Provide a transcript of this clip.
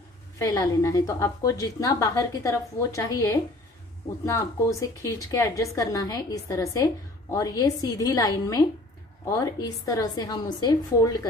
फैला लेना है। तो आपको जितना बाहर की तरफ वो चाहिए उतना आपको उसे खींच के एडजस्ट करना है इस तरह से, और ये सीधी लाइन में, और इस तरह से हम उसे फोल्ड।